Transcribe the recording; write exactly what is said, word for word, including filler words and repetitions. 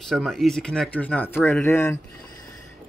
So my easy connector is not threaded in.